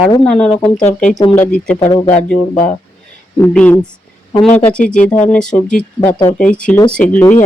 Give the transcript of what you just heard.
আরও নানা রকম তরকারি তোমরা দিতে পারো, গাজর বা বিনস। আমার কাছে যে ধরনের সবজি বা তরকারি ছিল সেগুলোই।